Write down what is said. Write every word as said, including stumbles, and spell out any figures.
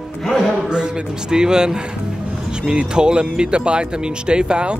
Mit dem Steven, das ist meine tolle Mitarbeiter, mein Stefan.